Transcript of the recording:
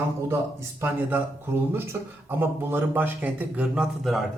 O da İspanya'da kurulmuştur. Ama bunların başkenti Granada'dır arkadaşlar.